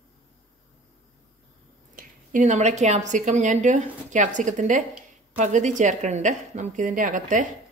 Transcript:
ഇനി നമ്മുടെ ക്യാപ്സിക്കം, ഞാനൊരു ക്യാപ്സിക്കത്തിന്റെ പകുതി ചേർക്കുന്നുണ്ട്. നമുക്കിതിന്റെ അകത്തെ